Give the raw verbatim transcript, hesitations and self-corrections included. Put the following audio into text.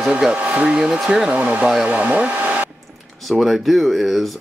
I've got three units here and I want to buy a lot more. So what I do is